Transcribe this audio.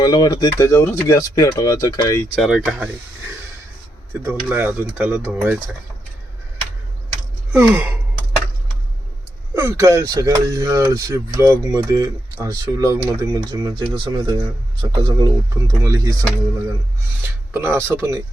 मला वाटतं त्याच्यावरच गॅस पेटवायचं काय विचार आहे काय. ते धुवलं आहे अजून, त्याला धुवायचं आहे. काय सकाळी ह्या आळशी ब्लॉगमध्ये म्हणजे म्हणजे कसं माहिती आहे का, सकाळ सकाळ उठून तुम्हाला ही सांगावं लागेल. पण असं पण आहे.